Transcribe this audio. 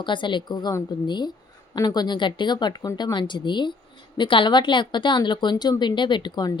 అవకాశాలు ఎక్కువగా ఉంటుంది. మనం కొంచెం గట్టిగా పట్టుకుంటే మంచిది. మీకు అలవాటు లేకపోతే అందులో కొంచెం పిండే పెట్టుకోండి.